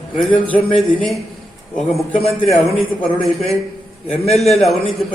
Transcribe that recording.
ప్రజల సొమ్మే తిని ఒక ముఖ్యమంత్రి అవినీతి పరుడైపోయి, ఎమ్మెల్యేలు అవినీతి.